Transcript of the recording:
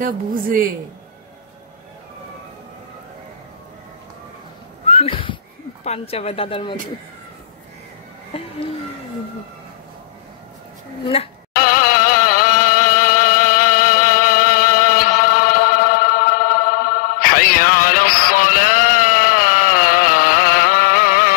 বুঝে। পান চাবায় দাদার মতো। না। حي على الصلاة.